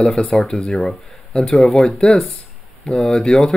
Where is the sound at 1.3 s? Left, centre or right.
Centre.